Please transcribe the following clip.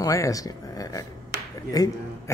I'm asking. Yeah, man.